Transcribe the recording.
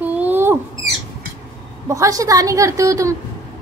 बहुत शैतानी करते हो तुम।